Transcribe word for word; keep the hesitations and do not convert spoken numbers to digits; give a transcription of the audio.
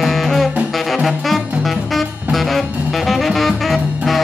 (no speech)